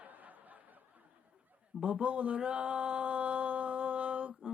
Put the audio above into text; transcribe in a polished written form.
Baba olarak.